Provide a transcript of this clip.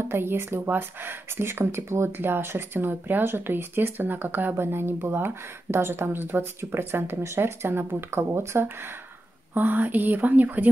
Если у вас слишком тепло для шерстяной пряжи, то, естественно, какая бы она ни была, даже там с 20% шерсти, она будет колоться. И вам необходимо